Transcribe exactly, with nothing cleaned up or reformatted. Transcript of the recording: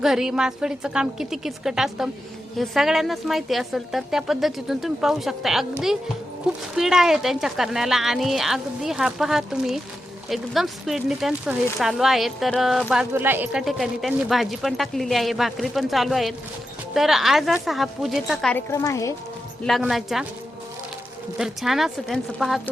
घरी मासवडीचं काम किती किचकट असतं हे सगळ्यांनाच माहिती असेल. तर त्या पद्धतीतून तुम्ही पाहू शकता, अगदी खूप स्पीड आहे त्यांच्या करण्याला. आणि अगदी हा पहा तुम्ही, एकदम स्पीडने त्यांचं हे चालू आहे. तर अ, बाजूला एका ठिकाणी त्यांनी भाजी पण टाकलेली आहे, भाकरी पण चालू आहेत. तर आज असा हा पूजेचा कार्यक्रम आहे लग्नाच्या. तर छान असं त्यांचं पहा.